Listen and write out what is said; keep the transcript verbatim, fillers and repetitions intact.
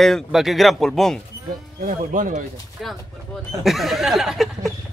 Va, qué gran polvón. Gran polvón, Gran polvón.